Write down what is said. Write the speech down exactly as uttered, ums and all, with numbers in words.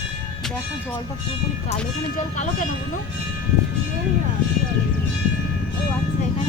দেখো জলটা পুরোপুরি কালো। ওখানে জল কালো কেন বলো? ও আচ্ছা, এখানে।